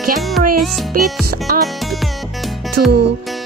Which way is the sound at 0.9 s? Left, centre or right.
Right.